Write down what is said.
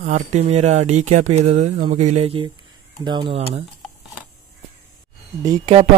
ആർട്ടിമിയയുടെ ഡീക്യാപ്പ് ചെയ്തത് നമുക്കിതിലേക്ക് ഇടാവുന്നതാണ്. ഡീക്യാപ്പ്.